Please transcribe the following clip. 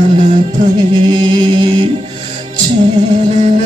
చీలెల.